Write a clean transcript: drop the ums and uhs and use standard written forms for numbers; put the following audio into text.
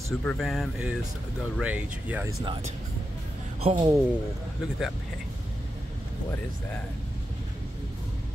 Supervan is the rage. Yeah, it's not. Oh, look at that. What is that?